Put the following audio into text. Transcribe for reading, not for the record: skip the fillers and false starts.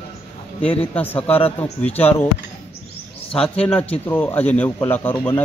તે રીતના સકારાત્મક વિચારો સાથેના ચિત્રો આજે 90 કલાકારો બનાવી.